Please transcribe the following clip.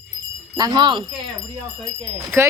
ນັກຮ້ອງ แก่ผู้เดียวเคยแก่ เคย